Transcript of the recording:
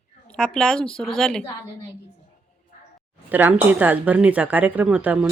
आपलं अजून सुरू झाले. झालं नाही तिचं. तर आमच्या इथं आज भरणीचा कार्यक्रम होता म्हणून.